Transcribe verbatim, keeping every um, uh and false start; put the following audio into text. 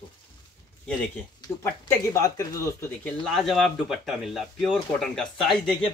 ये देखिए दुपट्टे की बात करें तो दोस्तों देखिए लाजवाब दुपट्टा मिल रहा है प्योर कॉटन का। साइज देखिए।